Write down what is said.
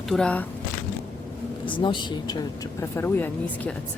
Która znosi czy preferuje niskie EC.